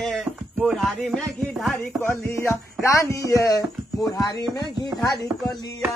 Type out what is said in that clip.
मुरारी में घी ढारी कलिया रानी ये, मुरारी में घी ढारी कलिया।